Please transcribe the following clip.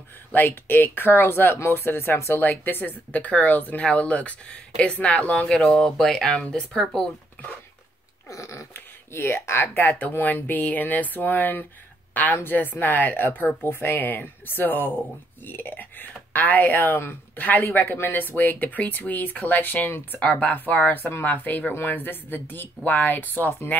Like, it curls up most of the time. So, like, this is the curls and how it looks. It's not long at all, but this purple, yeah, I got the 1B in this one. I'm just not a purple fan. So, yeah. I highly recommend this wig. The Pre-Tweeze collections are by far some of my favorite ones. This is the deep, wide, soft